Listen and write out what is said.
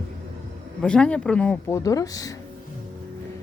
Бажання про нову подорож.